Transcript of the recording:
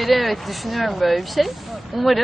Evet, düşünüyorum böyle bir şey. Umarım.